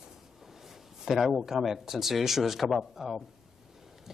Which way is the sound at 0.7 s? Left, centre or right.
Centre.